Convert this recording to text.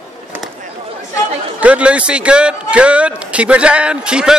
Good, Lucy, good, good. Keep her down, keep her.